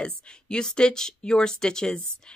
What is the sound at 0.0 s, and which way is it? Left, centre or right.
Speech, left.